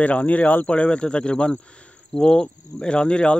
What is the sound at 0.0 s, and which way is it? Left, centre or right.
Speech, left.